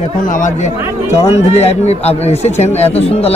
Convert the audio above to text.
এখন আমার যে চরণধুলি আপনি এসেছেন, এত সুন্দর।